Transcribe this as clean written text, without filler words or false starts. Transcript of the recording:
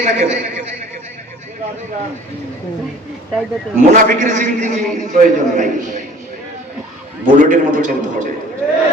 না কেন? মুনাফিকের জিন্দেগি প্রয়োজন নাই, বুলেটের মতো চলতে হবে।